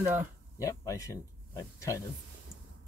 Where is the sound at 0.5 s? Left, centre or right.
Centre.